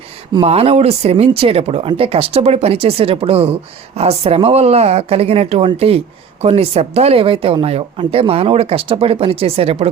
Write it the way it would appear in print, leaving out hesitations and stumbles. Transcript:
మానవుడు శ్రమించేటప్పుడు, అంటే కష్టపడి పనిచేసేటప్పుడు ఆ శ్రమ వల్ల కలిగినటువంటి కొన్ని శబ్దాలు ఏవైతే ఉన్నాయో, అంటే మానవుడు కష్టపడి పనిచేసేటప్పుడు.